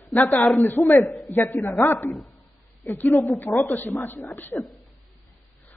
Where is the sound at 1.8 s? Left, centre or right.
Left.